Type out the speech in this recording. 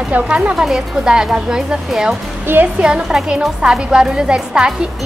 Aqui é o Carnavalesco da Gaviões da Fiel e esse ano, para quem não sabe, Guarulhos é destaque.